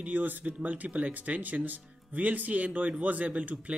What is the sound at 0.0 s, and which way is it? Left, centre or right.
Speech, right.